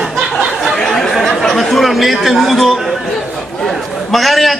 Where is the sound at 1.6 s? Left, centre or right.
Centre.